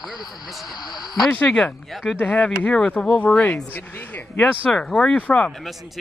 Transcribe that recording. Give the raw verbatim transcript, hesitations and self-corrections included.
We're from Michigan. Michigan. Yep. Good to have you here with the Wolverines. Thanks. Good to be here. Yes, sir. Where are you from? M S and T.